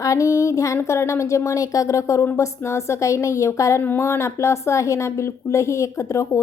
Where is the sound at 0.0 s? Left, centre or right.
Left.